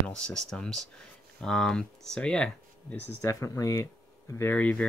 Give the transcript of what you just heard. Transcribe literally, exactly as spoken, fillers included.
Systems. Um, so yeah, this is definitely very, very